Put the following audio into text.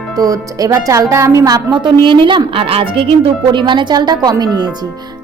তো এবার চালটা আমি মাপ মতো নিয়ে নিলাম, আর আজকে কিন্তু পরিমাণে চালটা কমই নিয়েছি।